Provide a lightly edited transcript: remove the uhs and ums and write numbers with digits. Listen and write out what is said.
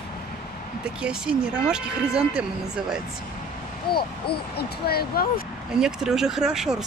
Такие осенние ромашки, хризантемы называются. О, у твоей бабушки. А некоторые уже хорошо.